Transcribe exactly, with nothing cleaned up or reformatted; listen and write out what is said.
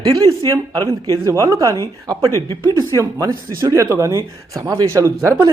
Delhi CM Arvind Kejriwal కానీ, అప్పటి deputy CM Manish సిసోడియాతో కానీ సమావేశాలు జరపలేదు.